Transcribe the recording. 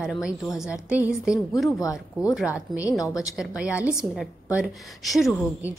मई 2023 दिन गुरुवार को रात में 9:42 पर शुरू होगी।